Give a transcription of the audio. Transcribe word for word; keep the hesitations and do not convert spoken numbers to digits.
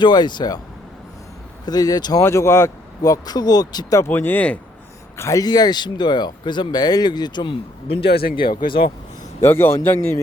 조가 있어요. 그래서 이제 정화조가 뭐 크고 깊다 보니 관리가 힘들어요. 그래서 매일 이제 좀 문제가 생겨요. 그래서 여기 원장님이.